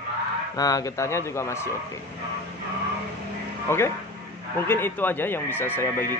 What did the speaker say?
Nah, getarnya juga masih oke. Oke, mungkin itu aja yang bisa saya bagi.